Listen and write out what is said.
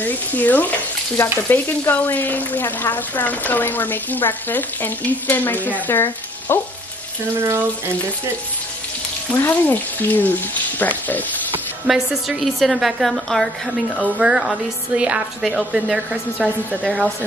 Very cute. We got the bacon going. We have hash browns going. We're making breakfast. And Easton, my sister. Oh, cinnamon rolls and biscuits. We're having a huge breakfast. My sister Easton and Beckham are coming over, obviously, after they open their Christmas presents at their house.